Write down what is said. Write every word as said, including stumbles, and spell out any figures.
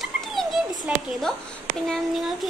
ഇഷ്ടപ്പെട്ടില്ലെങ്കിൽ ഡിസ്ലൈക്ക് ചെയ്തോ. പിന്നെ നിങ്ങൾക്ക്.